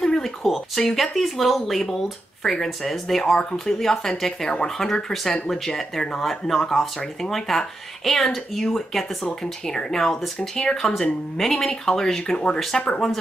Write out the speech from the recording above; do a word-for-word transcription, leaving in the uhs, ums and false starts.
Really cool. So you get these little labeled fragrances. They are completely authentic. They are one hundred percent legit. They're not knockoffs or anything like that. And you get this little container. Now, this container comes in many, many colors. You can order separate ones.